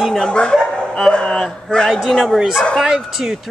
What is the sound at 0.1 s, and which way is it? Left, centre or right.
Speech, left.